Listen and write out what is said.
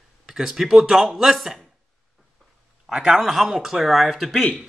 Because people don't listen. Like, I don't know how more clear I have to be.